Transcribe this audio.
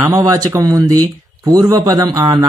నామవాచకం ఉంది. పూర్వపదం ఆ.